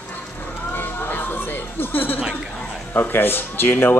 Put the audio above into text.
And that was it. Oh my God. Okay. Do you know